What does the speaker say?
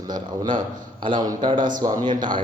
అవునా, అలా ఉంటాడా స్వామి అంటే?